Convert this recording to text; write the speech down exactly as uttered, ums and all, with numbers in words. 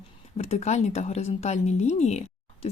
вертикальні та горизонтальні лінії.